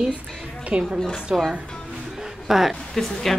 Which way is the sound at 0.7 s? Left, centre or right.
Right.